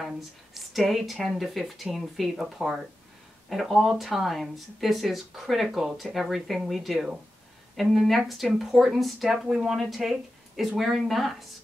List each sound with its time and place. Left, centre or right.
0.6 s speech: centre